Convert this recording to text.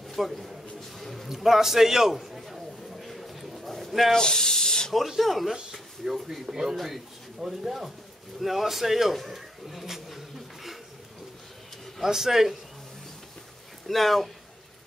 Fuck it. But I say, yo. Now, hold it down, man. P.O.P., P.O.P. Hold it down. Now I say, yo. I say, now,